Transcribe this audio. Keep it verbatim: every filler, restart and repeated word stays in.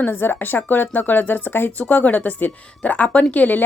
जर अशा कळत न कळत जर काही चुका घडत असतील तर आपण केलेल्या.